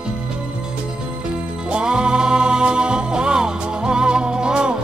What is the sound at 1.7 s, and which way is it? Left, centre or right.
Music, right.